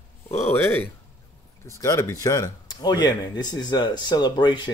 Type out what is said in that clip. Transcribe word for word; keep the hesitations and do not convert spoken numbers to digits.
Whoa, hey. It's gotta be China. Oh yeah, man. This is a celebration.